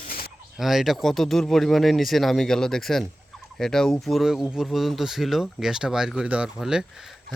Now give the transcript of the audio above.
হ্যাঁ, এটা কত দূর পরিমাণে নিচে নামি গেল দেখছেন। এটা উপর পর্যন্ত ছিল, গ্যাসটা বাইর করে দেওয়ার ফলে।